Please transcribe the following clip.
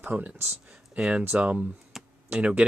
Opponents. And, you know, getting